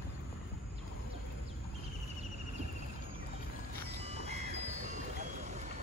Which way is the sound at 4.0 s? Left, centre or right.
Centre.